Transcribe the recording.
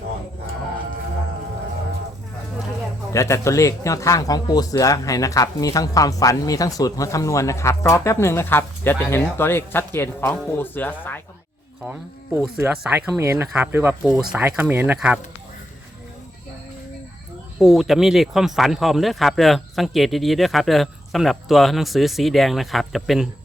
เดี๋ยวจะตัวเลขแนวทางของปูเสือให้นะครับ มีทั้งความฝันมีทั้งสูตรหัวคำนวณนะครับ รอแป๊บหนึ่งนะครับ เดี๋ยวจะเห็นตัวเลขชัดเจนของปูเสือสายเขมรของปูเสือสายเขมรนะครับ หรือว่าปูสายเขมรนะครับ ปูจะมีเลขความฝันพร้อมด้วยครับเด้อสังเกตดีๆด้วยครับเด้อสำหรับตัวหนังสือสีแดงนะครับ จะเป็น